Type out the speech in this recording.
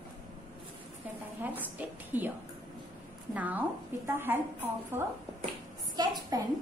that I have sticked here. Now with the help of a sketch pen,